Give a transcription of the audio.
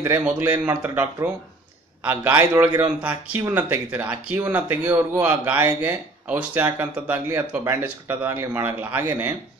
ಇದ್ರೆ ಮೊದಲು ಏನು ಮಾಡ್ತಾರೆ ಡಾಕ್ಟ್ರು, ಆ ಗಾಯದೊಳಗಿರುವಂತಹ ಕೀವನ್ನು ತೆಗಿತಾರೆ. ಆ ಕೀವನ್ನು ತೆಗೆಯೋವರೆಗೂ ಆ ಗಾಯಗೆ ಔಷಧಿ ಹಾಕೋಂಥದ್ದಾಗಲಿ ಅಥವಾ ಬ್ಯಾಂಡೇಜ್ ಕಟ್ಟೋದಾಗಲಿ ಮಾಡೋಂಗಿಲ್ಲ. ಹಾಗೆಯೇ.